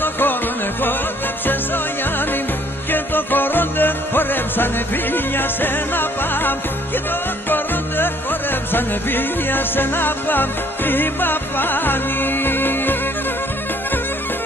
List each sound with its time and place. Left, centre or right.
0.0 s music: left
2.9 s music: left